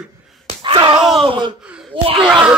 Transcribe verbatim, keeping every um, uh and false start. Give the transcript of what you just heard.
Stop!